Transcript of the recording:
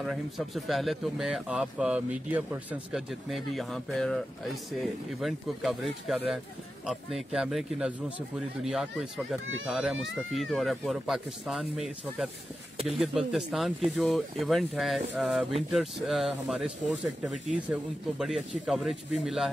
रहीम, सबसे पहले तो मैं आप मीडिया पर्सन्स का जितने भी यहाँ पर इस इवेंट को कवरेज कर रहे हैं, अपने कैमरे की नज़रों से पूरी दुनिया को इस वक्त दिखा रहे हैं, मुस्तफ़ीद हो रहा है पूरे पाकिस्तान में। इस वक्त गिलगित बल्तिस्तान के जो इवेंट है, विंटर्स हमारे स्पोर्ट्स एक्टिविटीज़ है, उनको बड़ी अच्छी कवरेज भी मिला है।